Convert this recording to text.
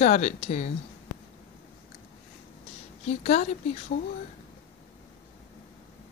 Got it too. You got it before.